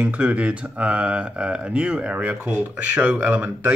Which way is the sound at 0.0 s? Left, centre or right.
Centre.